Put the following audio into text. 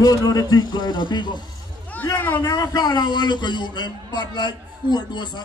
Don't know the thing going on, big up. You know, me I call that one look at you, man, but like four doses.